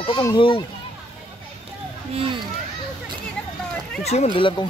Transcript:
Có con hươu. Ừ. Chút xíu mình đi lên con.